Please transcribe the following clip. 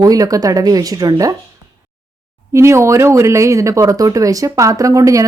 ഓയിലൊക്കെ തടവി വെച്ചിട്ടുണ്ട്. ഇനി ഓരോ ഉരുളയും ഇതിന്റെ പുറത്തോട്ട് വെച്ച് പാത്രം കൊണ്ട് ഞാൻ